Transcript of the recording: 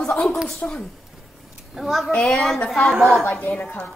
Was Uncle Sean. And the foul ball by Danica.